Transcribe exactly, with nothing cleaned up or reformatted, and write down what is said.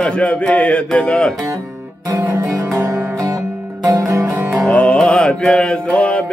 Shafit.